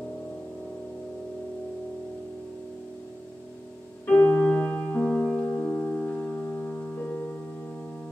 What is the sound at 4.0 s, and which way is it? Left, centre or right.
Music, left.